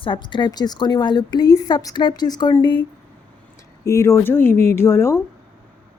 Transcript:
Subscribe చేసుకొని వాళ్ళు please subscribe చేసుకోండి. ఈరోజు ఈ వీడియోలో